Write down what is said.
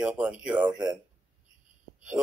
Up on QRZ. So.